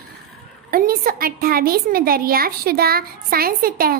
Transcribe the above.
1928 में दरियाफ्त शुदा साइंसी।